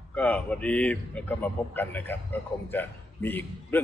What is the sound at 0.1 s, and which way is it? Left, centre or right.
A man's voice, centre.